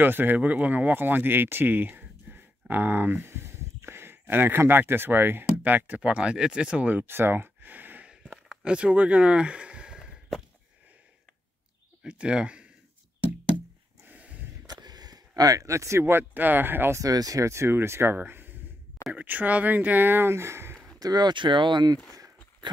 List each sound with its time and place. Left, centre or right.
0.0 s speech: right
8.6 s speech: centre
12.0 s speech: centre
14.0 s a sound: right
14.9 s speech: right
17.0 s speech: right
17.5 s speech: right
21.0 s speech: right
21.4 s speech: right